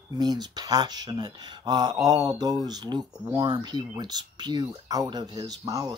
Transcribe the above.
Means passionate. All those lukewarm he would spew out of his mouth.